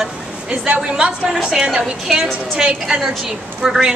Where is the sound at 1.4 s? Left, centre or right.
Centre.